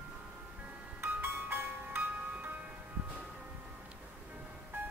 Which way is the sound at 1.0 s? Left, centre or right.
Right.